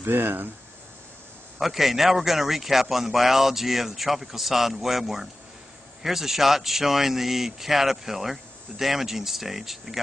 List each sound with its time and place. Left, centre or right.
0.0 s speech: right
1.6 s a man's voice: centre